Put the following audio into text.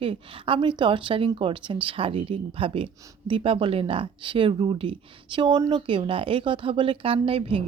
আপনি টর্চারিং করছেন শারীরিকভাবে। দীপা বলে, না, সে রুডি, সে অন্য কেউ না। এই কথা বলে কান্নায় ভেঙে।